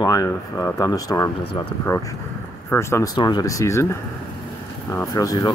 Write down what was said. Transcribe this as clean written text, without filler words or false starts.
Line of thunderstorms that's about to approach. First thunderstorms of the season. For those of you who don't